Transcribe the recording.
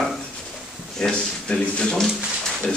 Es del ISSSTESON.